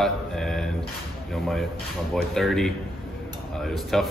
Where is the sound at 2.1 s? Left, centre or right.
Centre.